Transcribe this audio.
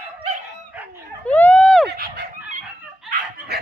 Woo!